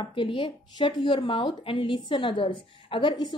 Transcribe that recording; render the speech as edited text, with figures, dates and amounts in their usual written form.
आपके लिए, shut your mouth and listen others. अगर इस